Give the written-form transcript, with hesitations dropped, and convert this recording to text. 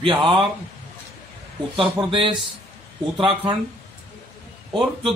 बिहार, उत्तर प्रदेश, उत्तराखंड और जो